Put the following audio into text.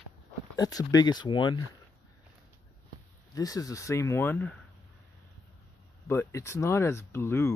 That's the biggest one. This is the same one, but it's not as blue.